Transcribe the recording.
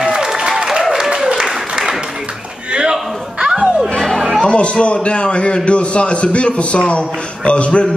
I'm gonna slow it down right here and do a song. It's a beautiful song. It's written